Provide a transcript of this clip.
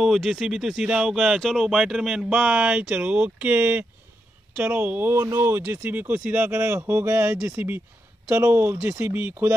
JCB तो सीधा हो गया। चलो बाइटरमैन बाय, चलो ओके, चलो। ओ नो, जेसीबी को सीधा कर हो गया है जेसीबी। चलो जेसीबी खुदा।